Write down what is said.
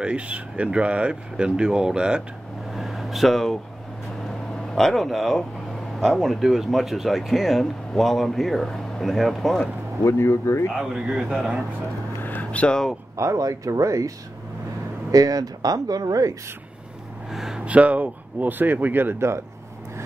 Race and drive and do all that. So I don't know. I want to do as much as I can while I'm here and have fun. Wouldn't you agree? I would agree with that 100%. So I like to race, and I'm going to race. So we'll see if we get it done.